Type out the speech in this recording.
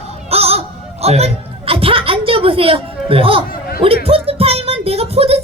어머니, 네. 아, 다 앉아보세요. 네. 우리 포즈 타임은 내가 포즈.